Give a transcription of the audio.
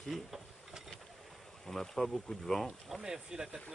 On n'a pas beaucoup de vent. Non mais file à 4.